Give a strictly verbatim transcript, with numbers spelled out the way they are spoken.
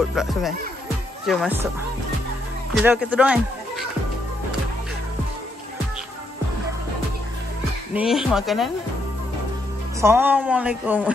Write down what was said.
Pula sungai. Jom masuk. Dia dah pakai tudung kan? Ni makanan. Assalamualaikum.